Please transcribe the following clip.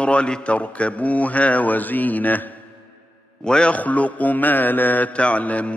لتركبوها وزينة ويخلق ما لا تعلمون.